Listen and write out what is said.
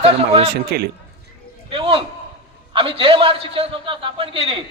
त्यांना मार्गदर्शन केले. ठेवून आम्ही जय महाड शिक्षण संस्था स्थापन केली.